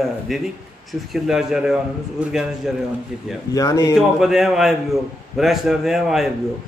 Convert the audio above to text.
Dedik, shu fikrlash jarayonimiz, o'rganish jarayoni ketyapti. Ya'ni Lekin opada ham ayb yo'q, vrachlarda ham ayb yo'q.